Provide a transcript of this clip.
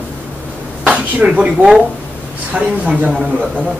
식신을 버리고 살인상장하는 걸 갖다가.